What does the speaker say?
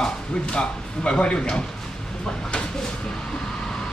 啊，500块6条。 500块。